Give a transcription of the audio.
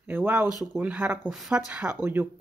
E waawu sukun hara ko fatha o jokku.